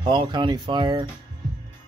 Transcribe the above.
Hall County Fire.